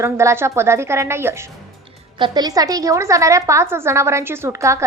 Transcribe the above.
बजरंग दलाच्या पदाधिकाऱ्यांना यश. कत्तलीसाठी घेऊन जाणाऱ्या 5 जनावरांची सुटका.